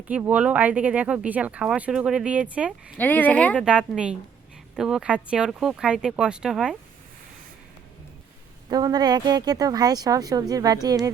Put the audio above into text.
কি বলো। আর এদিকে দেখো বিশাল খাওয়া শুরু করে দিয়েছে। বিশালের কিন্তু দাঁত নেই, তবুও খাচ্ছে, ওর খুব খাইতে কষ্ট হয়। তো বন্ধুরা একে একে তো ভাই সব সবজির বাটি এনে।